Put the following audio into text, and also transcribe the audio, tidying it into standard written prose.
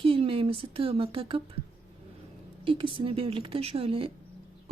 İki ilmeğimizi tığıma takıp ikisini birlikte şöyle.